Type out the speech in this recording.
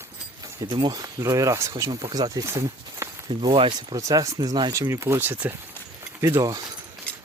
Йдемо другий раз. Хочемо показати, як це відбувається процес. Не знаю, чи мені вийде це відео.